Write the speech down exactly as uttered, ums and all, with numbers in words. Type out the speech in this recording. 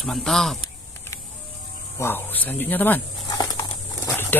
Mantap. Wow, selanjutnya teman. Wadidaw.